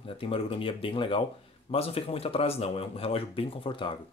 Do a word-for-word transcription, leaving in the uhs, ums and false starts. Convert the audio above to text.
né? Tem uma ergonomia bem legal, mas não fica muito atrás não, é um relógio bem confortável.